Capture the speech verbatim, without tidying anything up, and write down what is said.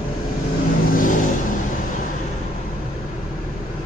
(no speech)